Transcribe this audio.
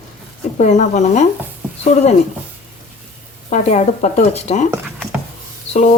இப்போ என்ன பண்ணுங்கள், சுடுதண்ணி பாட்டி அடுப்பு பற்ற வச்சுட்டேன். ஸ்லோ.